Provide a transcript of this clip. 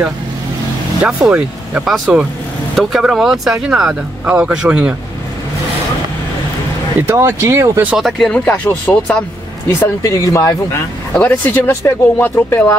Já foi, já passou. Então o quebra-mola não serve de nada. Olha lá o cachorrinho. Então aqui o pessoal tá criando muito cachorro solto, sabe? Isso tá dando perigo demais, viu? Agora esse dia nós pegou um atropelado.